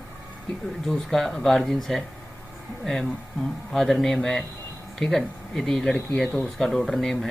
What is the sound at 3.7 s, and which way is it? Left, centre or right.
Speech, centre.